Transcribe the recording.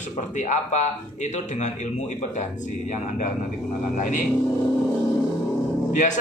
Seperti apa, itu dengan ilmu impedansi yang Anda nanti gunakan. Nah, ini biasa.